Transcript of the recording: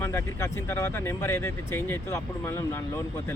మన దగ్గరికి వచ్చిన తర్వాత నెంబర్ ఏదైతే చేంజ్ అవుతుందో అప్పుడు మనం దాని లోన్ పోతే.